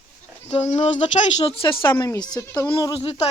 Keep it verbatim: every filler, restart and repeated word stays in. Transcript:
То не означає, що це саме місце. То воно розлітає.